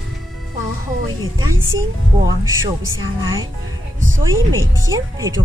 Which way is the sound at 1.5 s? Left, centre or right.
Right.